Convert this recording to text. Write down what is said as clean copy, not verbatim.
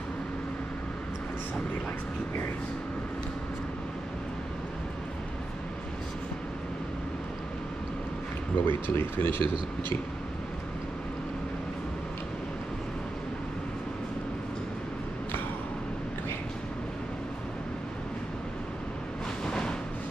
But somebody likes meat berries. We'll wait till he finishes his lychee. Okay.